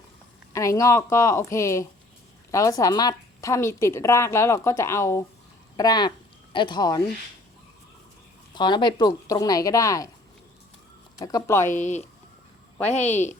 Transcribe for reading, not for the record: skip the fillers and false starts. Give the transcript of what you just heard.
อันไหนงอกก็โอเค เราก็สามารถถ้ามีติดรากแล้วเราก็จะเอา รากถอน เอาไปปลูกตรงไหนก็ได้ แล้วก็ปล่อย ไว้ให้